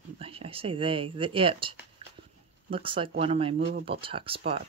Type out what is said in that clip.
I say they, the it looks like one of my movable Tuckspots.